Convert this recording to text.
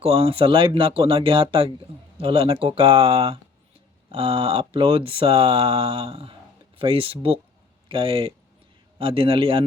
Ko ang sa live na ako nagihatag, wala na ko ka upload sa Facebook kay dinalian.